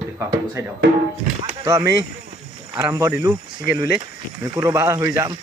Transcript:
দেখুৱাম, চাই থাকক। তো আমি আৰম্ভ দিলোঁ চাইকেল উলিয়াই, আমি কুৰবা হৈ যাম।